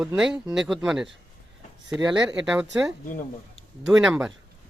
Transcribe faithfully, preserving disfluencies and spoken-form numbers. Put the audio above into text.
নেই, নিখুঁত মানের। সিরিয়ালের এটা হচ্ছে দুই নম্বর। দুই নাম্বার।